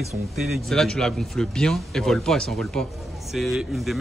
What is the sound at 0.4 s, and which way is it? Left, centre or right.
A man's voice, centre.